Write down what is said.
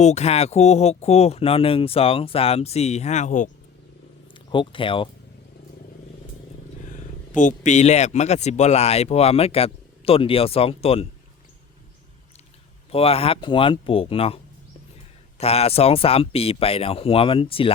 ลูกห้าคู่หกคู่เนาะ หนึ่ง สอง สาม สี่ ห้า หก หกแถว ปลูกปีแรกมันก็สิบ่หลาย เพราะว่ามันก็ต้นเดียวสองต้น เพราะว่าหักหัวมันปลูกเนาะ ถ้า 2-3 ปีไปนะ หัวมันสิหลาย